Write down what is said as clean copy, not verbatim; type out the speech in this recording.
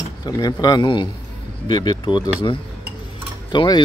Também para não beber todas, né? Então é isso.